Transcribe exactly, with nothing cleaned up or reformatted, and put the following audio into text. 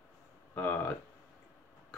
Uh,